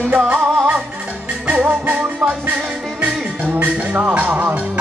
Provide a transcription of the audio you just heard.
呀，苦苦嘛是你不啊。